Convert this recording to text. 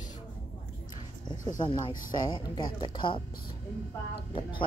This is a nice set. You got the cups, the